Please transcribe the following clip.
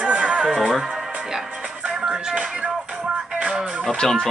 4? Yeah. I'm pretty sure. Uptown Funk.